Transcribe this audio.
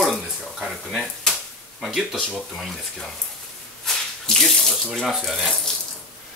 るんですよ、軽くね。まあ、ギュッと絞ってもいいんですけども、ギュッと絞りますよね。